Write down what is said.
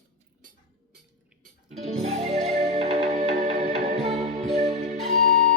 (no speech)